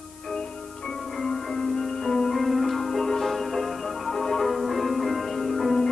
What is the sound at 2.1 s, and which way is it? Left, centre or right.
Music, centre.